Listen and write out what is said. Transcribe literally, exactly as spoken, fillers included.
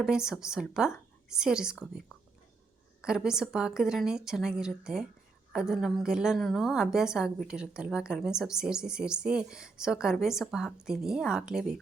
ಕರ್ಬೇವಿನ ಸೊಪ್ಪು ಸ್ವಲ್ಪ ಸೇರಿಸ್ಕೋಬೇಕು. ಕರ್ಬೇವಿನ ಸೊಪ್ಪು ಹಾಕಿದ್ರೇ ಚೆನ್ನಾಗಿರುತ್ತೆ. ಅದು ನಮಗೆಲ್ಲನೂ ಅಭ್ಯಾಸ ಆಗಿಬಿಟ್ಟಿರುತ್ತಲ್ವ ಕರ್ಬೇವಿನ ಸೊಪ್ಪು ಸೇರಿಸಿ ಸೇರಿಸಿ. ಸೊ ಕರ್ಬೇವಿನ ಸೊಪ್ಪು ಹಾಕ್ತೀವಿ, ಹಾಕಲೇಬೇಕು.